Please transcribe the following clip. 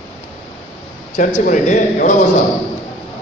Church பண்ணிட்டு எவ்வளோ வருஷம்?